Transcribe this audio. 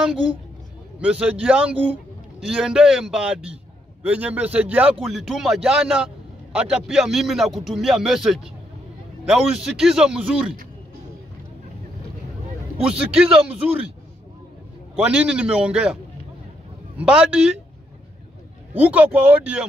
Yangu, meseji yangu iendee Mbadi. Wenye meseji yako ulituma jana, hata pia mimi nakutumia message, na usikize mzuri, usikize mzuri kwa nini nimeongea. Mbadi huko kwa ODM.